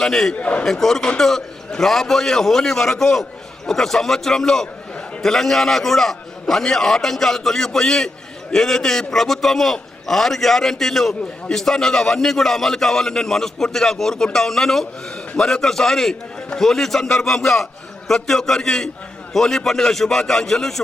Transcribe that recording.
అని నేను కోరుకుంటూ, రాబోయే హోలీ వరకు ఒక సంవత్సరంలో తెలంగాణ కూడా అన్ని ఆటంకాలు తొలగిపోయి ఏదైతే ఈ ప్రభుత్వము 6 గ్యారంటీలు ఇస్తున్నదో అవన్నీ కూడా అమలు కావాలని నేను మనస్ఫూర్తిగా కోరుకుంటా ఉన్నాను. మరొకసారి హోలీ సందర్భంగా ప్రతి ఒక్కరికి హోలీ పండుగ శుభాకాంక్షలు.